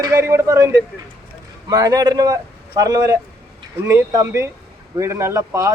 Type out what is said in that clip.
ഒരു കാര്യം കൂടെ പറയുന്നുണ്ട്. മാനാടന് പറഞ്ഞ പോലെ ഉണ്ണി തമ്പി വീട് നല്ല.